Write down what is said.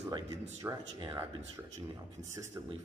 That I didn't stretch, and I've been stretching now consistently.